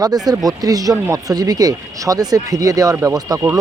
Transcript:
বাংলাদেশের 32 জন মৎস্যজীবীকে স্বদেশে ফিরিয়ে দেওয়ার ব্যবস্থা করল।